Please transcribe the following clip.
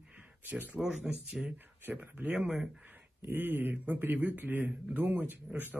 Все сложности, все проблемы. И мы привыкли думать, что